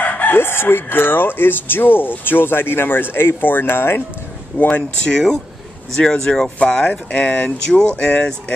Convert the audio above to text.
This sweet girl is Jewel. Jewel's ID number is A4912005, and Jewel is